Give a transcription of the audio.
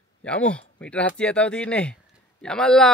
යමු. මීටර 700 තව තියෙන්නේ. යමල්ලා.